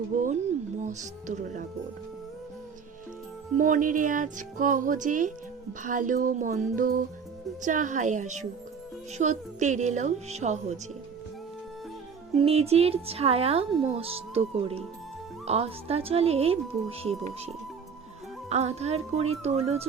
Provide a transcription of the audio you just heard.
ভুবন মস্ত রাগর। মনেরে আজ কহ যে ভালো মন্দ যাহাই আসুক, সত্যের এলো সহজে। নিজের ছায়া মস্ত করে অস্তাচলে বসে বসে আধার করে তোলো।